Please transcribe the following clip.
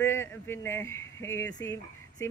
പിന്നെ ഈ സി.